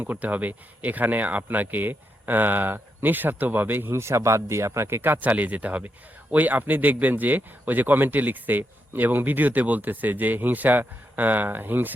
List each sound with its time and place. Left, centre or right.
0.0 s speech: right